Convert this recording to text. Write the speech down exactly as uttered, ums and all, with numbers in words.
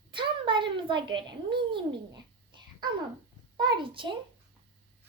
Tam barımıza göre mini mini. Ama bar için.